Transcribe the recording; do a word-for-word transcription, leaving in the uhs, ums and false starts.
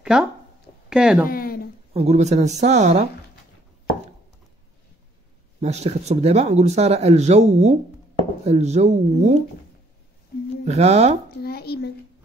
ك كان. كان. نقول مثلا صار، مع الشتا كتصب دابا، نقول صار الجو الجو غا غائما.